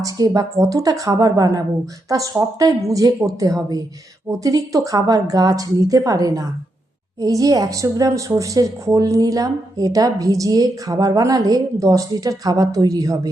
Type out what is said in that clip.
আজকে বা কতটা খাবার বানাবো তা সবটাই বুঝে করতে হবে। অতিরিক্ত খাবার গাছ নিতে পারে না। এই যে 100 গ্রাম সর্ষের খোল নিলাম, এটা ভিজিয়ে খাবার বানালে 10 লিটার খাবার তৈরি হবে।